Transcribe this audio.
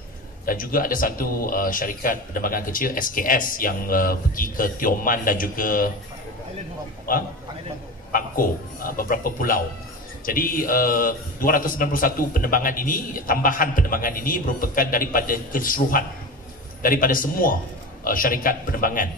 Dan juga ada satu syarikat penerbangan kecil SKS yang pergi ke Tioman dan juga Pangkor, beberapa pulau. Jadi 291 penerbangan ini, tambahan penerbangan ini merupakan daripada keseluruhan, daripada semua syarikat penerbangan.